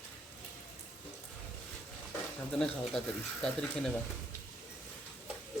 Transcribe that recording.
সাবধানে খাও, তাড়াতাড়ি তাড়াতাড়ি খেয়ে নেবা।